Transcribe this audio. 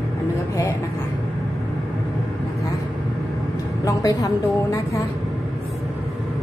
เนื้อแพะนะคะ ลองไปทำดูนะคะ